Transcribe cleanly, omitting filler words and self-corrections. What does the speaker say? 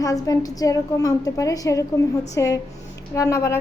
Husband যেরকম আনতে পারে সেরকমই হচ্ছে রান্না বাড়া।